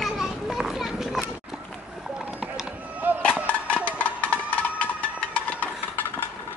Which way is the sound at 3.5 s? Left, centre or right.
Left.